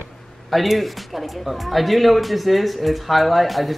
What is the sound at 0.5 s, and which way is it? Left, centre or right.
Speech, centre.